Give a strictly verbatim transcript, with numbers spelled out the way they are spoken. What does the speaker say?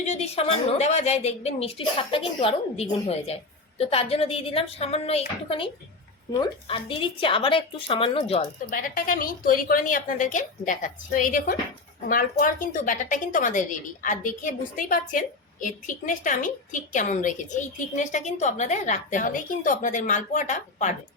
যদি সামান্য দেওয়া যায়, দেখবেন মিষ্টির স্বাদটা কিন্তু আরও দ্বিগুণ হয়ে যায়। তো তার জন্য দিয়ে দিলাম সামান্য একটুখানি নুন, আর দিয়ে দিচ্ছি আবার একটু সামান্য জল। তো ব্যাটারটাকে আমি তৈরি করে নিয়ে আপনাদেরকে দেখাচ্ছি। তো এই দেখুন, মালপোয়ার কিন্তু ব্যাটারটা কিন্তু আমাদের রেডি। আর দেখে বুঝতেই পারছেন এর থিকনেসটা আমি ঠিক কেমন রেখেছি। এই থিকনেসটা কিন্তু আপনাদের রাখতে হবে, কিন্তু আপনাদের মালপোয়াটা পারবে।